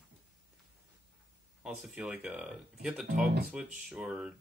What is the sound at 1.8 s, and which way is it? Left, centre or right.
Speech, centre.